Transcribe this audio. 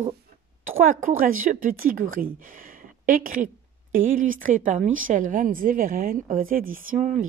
Trois courageux petits gorilles, écrit et illustré par Michel Van Zeveren aux éditions